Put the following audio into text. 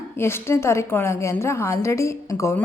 ಎಷ್ಟನೇ ತಾರೀಕೊಳಗೆ ಅಂದರೆ already government.